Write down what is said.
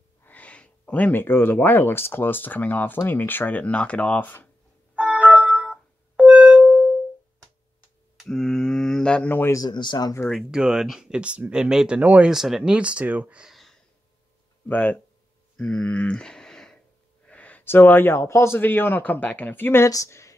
Let me go. The wire looks close to coming off. Let me make sure I didn't knock it off. That noise didn't sound very good. It made the noise and it needs to, but So yeah, I'll pause the video and I'll come back in a few minutes.